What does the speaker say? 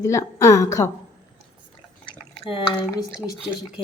দিলাম, খাও। হ্যাঁ, মিষ্টি মিষ্টি ওষুধ খেয়ে।